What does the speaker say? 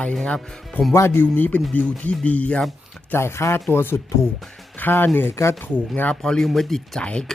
นะครับ ผมว่าดีลนี้เป็นดีลที่ดีครับ จ่ายค่าตัวสุดถูก ค่าเหนื่อยก็ถูกนะครับเพราะเรอัลมาดริดจ่ายให้